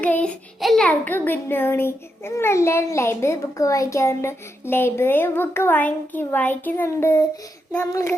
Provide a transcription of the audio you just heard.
Guys, എല്ലാവർക്കും good morning. നിങ്ങളെല്ലാവരും library book വായിക്കാറുണ്ട്? ലൈബ്രറി ബുക്ക് വായിക്കുന്നുണ്ട്. നമ്മൾക്ക്.